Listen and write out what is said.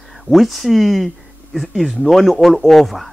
which is known all over.